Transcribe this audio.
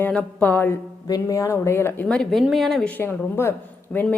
பால், வெண்மையான உடைகள், இது மாதிரி வெண்மையான விஷயங்கள் ரொம்ப வெண்மையான.